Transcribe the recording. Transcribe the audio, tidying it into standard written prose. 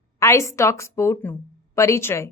Ice talk સ્પોર્ટનું પરિચય.